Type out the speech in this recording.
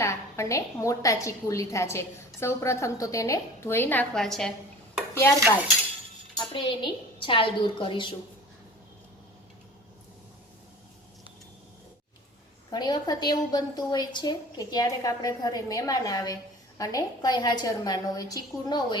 અને મોટા ચીકુ લીધા છે. સૌપ્રથમ તો તેને ધોઈ નાખવા છે, ત્યારબાદ આપણે એની છાલ દૂર કરીશું. ઘણી વખત એવું બનતું હોય છે કે ક્યારેક આપણે ઘરે મહેમાન આવે અને કંઈ હાજરમાં ન હોય, ચીકુ ન હોય.